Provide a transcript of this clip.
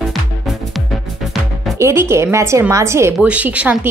এদিকে ম্যাচের মাঝে বৈশ্বিক শান্তি।